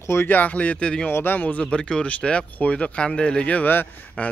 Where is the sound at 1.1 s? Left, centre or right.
Left.